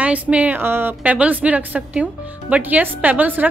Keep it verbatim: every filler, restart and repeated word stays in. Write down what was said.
मैं इसमें पेबल्स भी रख सकती हूँ, but yes pebbles रख।